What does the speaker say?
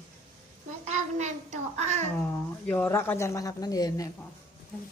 Mas Afnan tok. Oh, ya ora, kancan Mas Afnan ya enek kok.